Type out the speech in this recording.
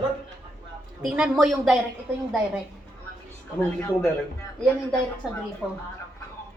Tingnan mo yung direct. Ito yung direct. Anong itong direct? Yan yung direct sa gripo.